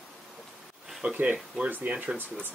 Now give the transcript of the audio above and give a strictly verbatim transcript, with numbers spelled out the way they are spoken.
Okay, where's the entrance to this?